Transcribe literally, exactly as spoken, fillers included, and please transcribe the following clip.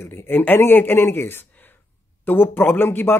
In any in any case, तो वो problem की बात।